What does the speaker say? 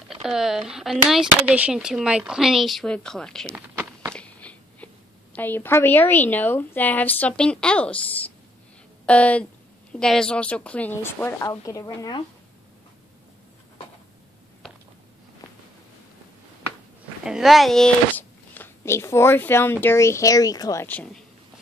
A nice addition to my Clint Eastwood collection. You probably already know that I have something else that is also Clint Eastwood. I'll get it right now. And that is the 4-film Dirty Harry collection.